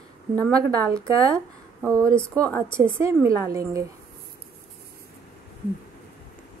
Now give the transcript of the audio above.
नमक डालकर और इसको अच्छे से मिला लेंगे।